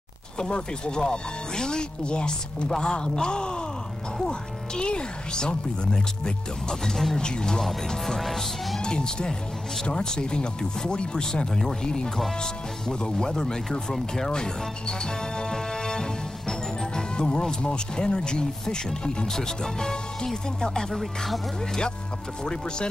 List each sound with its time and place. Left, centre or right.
0.4 s speech: left; by 7.2 s centre
7.2 s speech: left
8.7 s speech: left
13.3 s speech: centre
14.3 s music: left
17.4 s speech: left
22.4 s speech: left